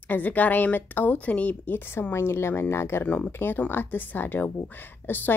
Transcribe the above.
እዚህ ጋር የመጣሁት እኔ የተሰማኝን ለመናገር ነው። ምክንያቱም አትሳደቡ እሷ።